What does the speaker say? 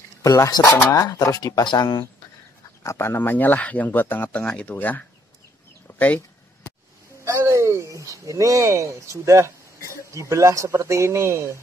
Belah setengah terus dipasang apa namanya lah yang buat tengah-tengah itu ya. Oke. Ini sudah dibelah seperti ini.